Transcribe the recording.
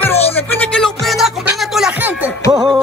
Pero depende que lo prenda, comprende a toda la gente.